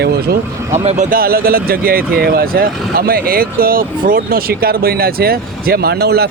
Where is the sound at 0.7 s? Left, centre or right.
Right.